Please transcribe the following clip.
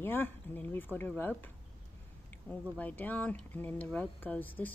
Here, and then we've got a rope all the way down, and then the rope goes this